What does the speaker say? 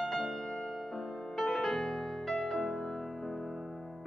(no speech)